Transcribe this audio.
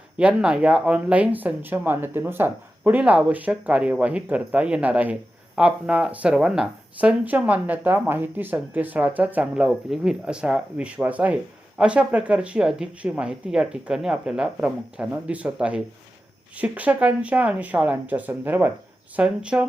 यांना या ऑनलाईन संच मान्यतेनुसार पुढील आवश्यक कार्यवाही करता येणार आहे. आपणा सर्वांना संच मान्यता माहिती संकेतस्थळाचा चांगला उपयोग होईल असा विश्वास आहे. अशा प्रकारची अधिकची माहिती या ठिकाणी आपल्याला प्रामुख्यानं दिसत आहे. शिक्षकांच्या आणि शाळांच्या संदर्भात संच.